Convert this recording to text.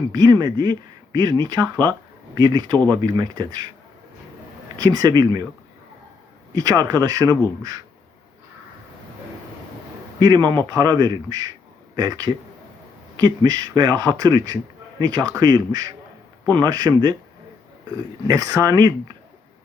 Bilmediği bir nikahla birlikte olabilmektedir. Kimse bilmiyor. İki arkadaşını bulmuş. Bir imama para verilmiş belki. Gitmiş veya hatır için nikah kıyılmış. Bunlar şimdi nefsani.